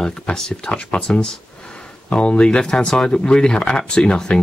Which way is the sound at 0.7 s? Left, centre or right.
Left.